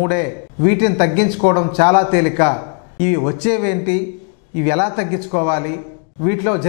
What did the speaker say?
మూడే. వీటిని తగ్గించుకోవడం చాలా తేలిక. ఇవి వచ్చేవేంటి, ఇవి ఎలా తగ్గించుకోవాలి, వీటిలో